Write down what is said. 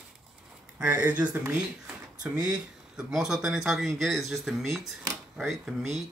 It's just the meat. To me, the most authentic taco you can get is just the meat, right? The meat.